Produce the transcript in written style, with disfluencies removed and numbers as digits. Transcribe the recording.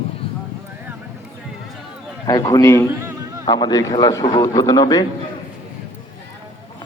এখনই আমাদের খেলার শুভ উদ্বোধন হবে।